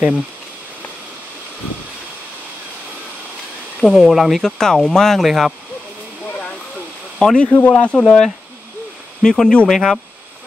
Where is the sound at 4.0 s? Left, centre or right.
Centre.